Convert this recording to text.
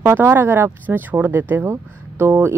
पतवार अगर आप इसमें छोड़ देते हो तो।